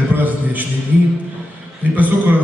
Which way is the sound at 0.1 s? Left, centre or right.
Right.